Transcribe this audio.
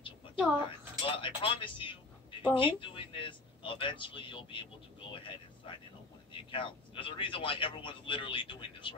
No. But I promise you, if you keep doing this, eventually you'll be able to go ahead and sign in on one of the accounts. There's a reason why everyone's literally doing this.